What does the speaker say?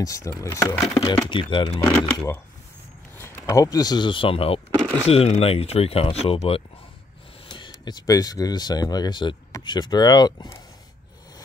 Instantly, so you have to keep that in mind as well. I hope this is of some help. This isn't a 93 console, but it's basically the same. Like I said, shifter out.